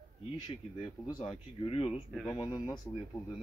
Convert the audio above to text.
İyi şekilde yapıldığı zaman ki görüyoruz budamanın nasıl yapıldığını.